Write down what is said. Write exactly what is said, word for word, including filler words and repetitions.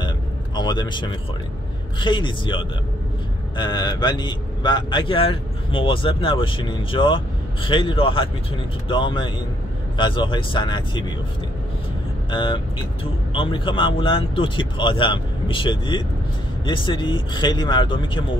آماده می‌شه می‌خورین. خیلی زیاده. ولی و اگر مواظب نباشین اینجا خیلی راحت می‌تونین تو دام این غذاهای صنعتی بیفتین. تو آمریکا معمولا دو تیپ آدم می‌شه دید. یه سری خیلی مردمی که.